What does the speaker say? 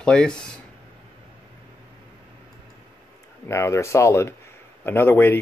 Place. Now they're solid. Another way